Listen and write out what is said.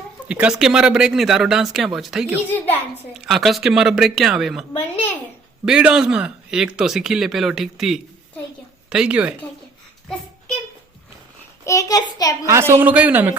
એ કસકે મારા બ્રેક નહીં, તારો ડાન્સ ક્યાં પહોંચ થઈ ગયો? ઈ જ ડાન્સ છે. આ કસકે મારા બ્રેક ક્યાં આવે એમાં? બંને. બે ડાન્સમાં એક તો શીખી લે પેલો ઠીકથી. થઈ ગયો. થઈ ગયો હે? થઈ ગયો. કસકે એક જ સ્ટેપ. આ સોંગનું કયું નામ હે?